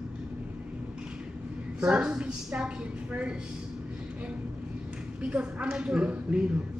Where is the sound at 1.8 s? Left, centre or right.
Centre.